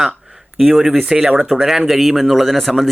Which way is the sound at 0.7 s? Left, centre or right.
Centre.